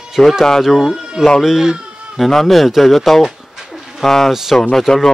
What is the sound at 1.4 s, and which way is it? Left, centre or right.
Speech, centre.